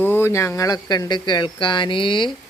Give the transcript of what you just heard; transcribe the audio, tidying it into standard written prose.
ഞങ്ങളൊക്കെ ഉണ്ട് കേൾക്കാൻ.